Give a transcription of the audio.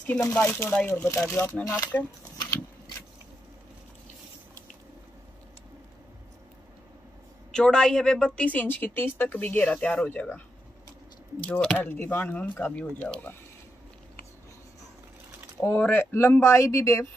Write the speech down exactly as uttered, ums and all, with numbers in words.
इसकी लंबाई चौड़ाई और बता दो आपने नाप के। चौड़ाई है वे बत्तीस इंच की, तीस तक भी घेरा तैयार हो जाएगा, जो हेल्दी बाण है उनका भी हो जाएगा। और लंबाई भी बे।